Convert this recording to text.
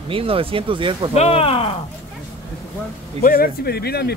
1910, por favor. ¡No! Voy a ver si me adivinan mi